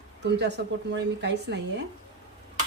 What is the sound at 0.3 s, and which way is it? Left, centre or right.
A woman's voice, right.